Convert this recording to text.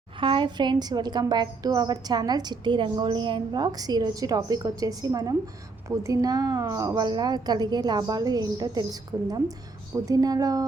Hi friends, welcome back to our channel Chitti Rangoli and blogs. ఈరోజు topic వచ్చేసి మనం పుదీనా వల్ల కలిగే లాభాలు ఏంటో తెలుసుకుందాం. పుదీనాలో